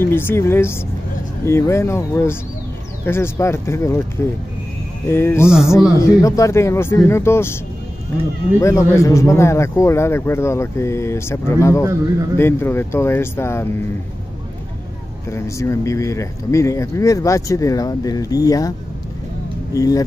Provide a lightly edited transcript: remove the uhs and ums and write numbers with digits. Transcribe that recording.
Invisibles. Y bueno, pues eso es parte de lo que es. Hola, hola, sí. Si no parten en los 10 minutos, bueno, pues nos van a la cola de acuerdo a lo que se ha programado dentro de toda esta transmisión en vivo y directo. Miren, el primer bache del día y la